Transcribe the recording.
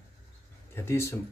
Jadi